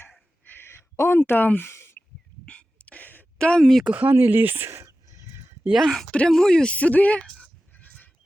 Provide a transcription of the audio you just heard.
Он там. Там мій коханий ліс. Я прямую сюди.